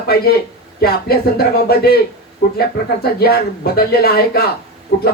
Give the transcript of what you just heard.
पाहिजे की आपल्या संदर्भामध्ये कुठल्या प्रकारचा GR बदललेला आहे का, कुठला.